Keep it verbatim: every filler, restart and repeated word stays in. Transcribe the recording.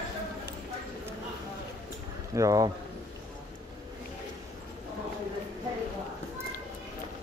Ja.